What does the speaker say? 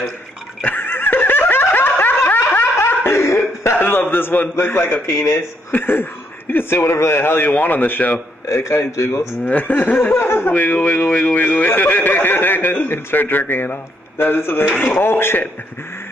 I love this one. Look like a penis. You can say whatever the hell you want on this show. It kind of jiggles. Wiggle, wiggle, wiggle, wiggle, wiggle. And start jerking it off. No, this is Oh shit.